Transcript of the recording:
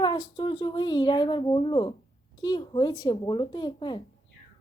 আশ্চর্য হয়ে ইরা এবার বলল, কি হয়েছে বলো তো একবার।